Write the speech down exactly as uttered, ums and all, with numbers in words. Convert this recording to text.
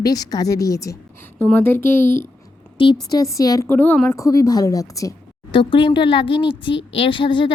বেশ কাজে দিয়েছে। তোমাদেরকে এই টিপসটা শেয়ার করেও আমার খুবই ভালো লাগছে। তো ক্রিমটা লাগিয়ে নিচ্ছি, এর সাথে সাথে।